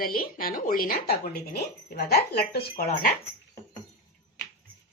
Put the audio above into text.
ನಾನು ಹುಳ್ಳಿನ ತಗೊಂಡಿದ್ದೀನಿ. ಇವಾಗ ಲಟ್ಟಿಸ್ಕೊಳ್ಳೋಣ.